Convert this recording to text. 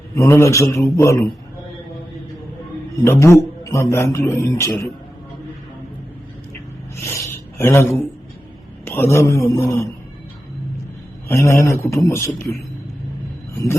2 లక్షల రూపాయలు డబ్బు నా బ్యాంకులో వేయించారు. ఆయనకు పాదాభివందనాలు. ఆయన కుటుంబ సభ్యులు.